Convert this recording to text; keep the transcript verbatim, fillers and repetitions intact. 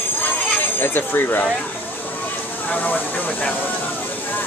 That's a free row. I don't know what to do with that one.